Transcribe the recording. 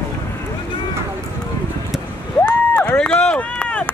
There we go.